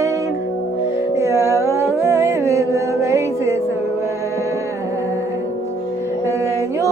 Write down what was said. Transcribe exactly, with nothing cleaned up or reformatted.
Yeah, I'm in the faces of. And then you'll.